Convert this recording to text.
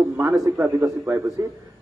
मानसिकता विकसित भएपछि।